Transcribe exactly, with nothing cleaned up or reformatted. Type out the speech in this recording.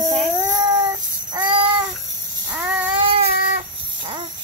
Khác.